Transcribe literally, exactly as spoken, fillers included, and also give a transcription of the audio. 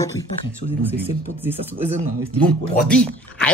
Pai, Suzy, você sempre pode dizer essas coisas não. Não pode? Aí.